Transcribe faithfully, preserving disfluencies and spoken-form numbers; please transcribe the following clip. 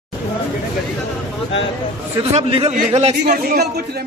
Sidhu Sahib, legal legal action.